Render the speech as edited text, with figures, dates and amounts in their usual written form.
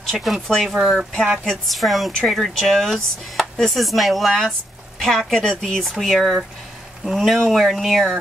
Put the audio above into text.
Chicken flavor packets from Trader Joe's. This is my last packet of these. We are nowhere near.